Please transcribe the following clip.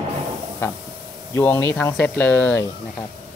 ครับ ยวงนี้ทั้งเซตเลยนะครับ